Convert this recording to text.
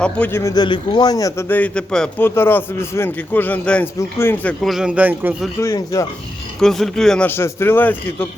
А потім іде лікування т.д. і т.п. По Тарасові свинки кожен день спілкуємося, кожен день консультуємося, консультує наше Стрілецький. Тобто.